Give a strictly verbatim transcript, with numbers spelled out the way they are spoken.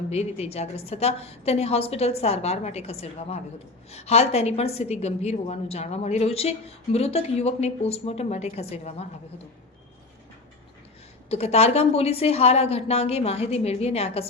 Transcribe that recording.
ગંભીર રીતે ઇજાગ્રસ્ત થતા તેને હોસ્પિટલ સારવાર માટે ખસેડવામાં આવ્યો હતો. હાલ તેની પણ સ્થિતિ ગંભીર હોવાનું જાણવા મળી રહ્યું છે. મૃતક યુવકને પોસ્ટમોર્ટમ માટે ખસેડવામાં આવ્યો હતો. તો કતારગામ પોલીસે હાલ આ ઘટના અંગે માહિતી મેળવી અને અકસ્માત.